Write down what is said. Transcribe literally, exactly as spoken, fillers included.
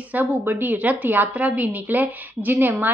सबू बड़ी रथ यात्रा भी निकले जिने।